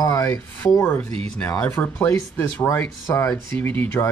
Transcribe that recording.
Buy 4 of these now. I've replaced this right side CVD drive.